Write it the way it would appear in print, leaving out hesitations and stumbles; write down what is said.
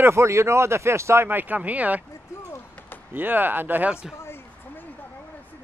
Beautiful, you know, the first time I come here. Me too. Yeah, and I have to. So many times. I want to see.